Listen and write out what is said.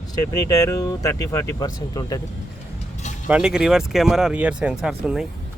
Stepney tyre 30-40% ఉంటుంది. బండికి reverse camera, rear sensors ఉన్నాయి.